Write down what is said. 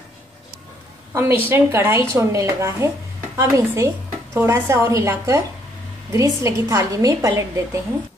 अब मिश्रण कढ़ाई छोड़ने लगा है। अब इसे थोड़ा सा और हिलाकर ग्रीस लगी थाली में पलट देते हैं।